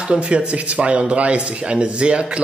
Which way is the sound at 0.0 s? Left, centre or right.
Right.